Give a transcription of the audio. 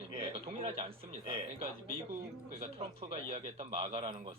그러니까 동일하지 않습니다. 예. 그러니까 미국, 그러니까 트럼프가 이야기했던 MAGA라는 것은.